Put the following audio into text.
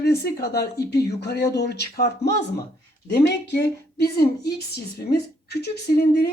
Çevresi kadar ipi yukarıya doğru çıkartmaz mı? Demek ki bizim X cismimiz küçük silindirin